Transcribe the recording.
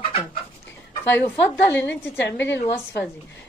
أكتر. فيفضل ان انت تعملي الوصفة دي.